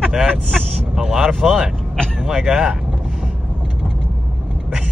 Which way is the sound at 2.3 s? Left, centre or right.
Right.